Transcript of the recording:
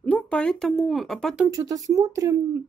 Ну, поэтому, а потом что-то смотрим.